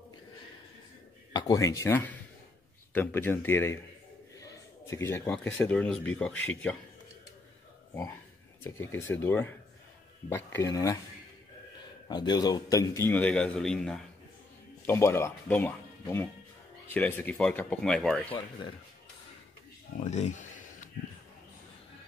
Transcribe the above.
A corrente, né? Tampa dianteira aí. Esse aqui já é com aquecedor nos bicos, ó, que chique, ó. Ó, esse aqui é aquecedor. Bacana, né? Adeus ao tanquinho de gasolina. Então bora lá, vamos lá. Vamos tirar isso aqui fora, daqui a pouco nós volta. Fora, galera. Olha aí.